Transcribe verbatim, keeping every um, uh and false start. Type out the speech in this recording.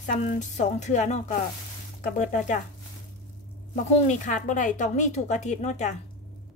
ซ้ำสองเทื่อเนาะก็ ก็เบิดแล้วจ้ะ บักฮุ่งนี่ขาดบ่ได้ต้องมีทุกอาทิตย์เนาะจ้ะ